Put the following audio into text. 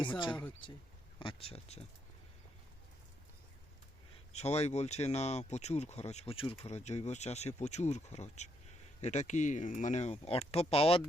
হচ্ছে। হচ্ছে। আচ্ছা আচ্ছা। সবাই বলছে না প্রচুর খরচ, প্রচুর খরচ, জৈব চাষে প্রচুর খরচ। এটা কি মানে অর্থ পাওয়ার?